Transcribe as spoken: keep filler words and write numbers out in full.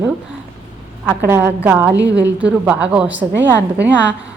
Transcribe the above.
అక్కడ గాలి వెలుతురు బాగా వస్తుంది. అందుకని.